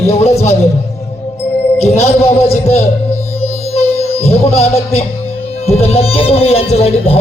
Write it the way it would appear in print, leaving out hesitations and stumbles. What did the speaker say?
एवढंच मागेल की नाथ बाबा जिथं हे कुठं अडकतील तिथं नक्की तुम्ही यांच्यासाठी.